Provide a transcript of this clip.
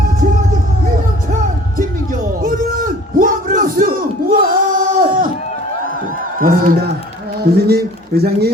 지금까지 이영철, 김민교, 우리는 1+1. 고맙습니다. 교수님, 회장님.